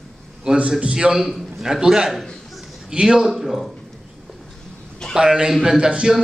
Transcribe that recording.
Concepción natural, y otro para la implantación.